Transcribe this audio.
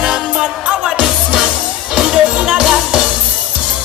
Man, our this man, he don't inna that.